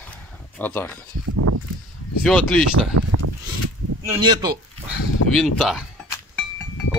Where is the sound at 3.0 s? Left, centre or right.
Right.